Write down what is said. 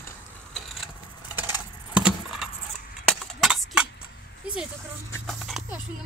Baszki! Izét akarom. Olyasmi.